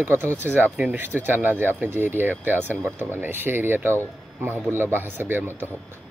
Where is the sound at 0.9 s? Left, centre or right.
Right.